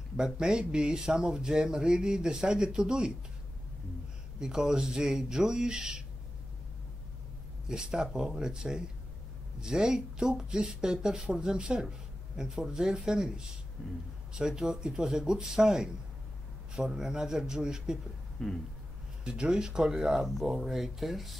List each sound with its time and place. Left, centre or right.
0.2 s speech: centre
4.4 s speech: centre
7.6 s speech: centre
18.4 s a sound: centre
19.2 s speech: centre